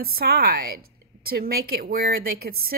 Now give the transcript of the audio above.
Side to make it where they could sit.